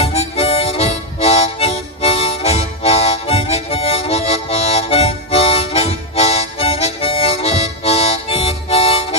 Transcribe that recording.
(no speech)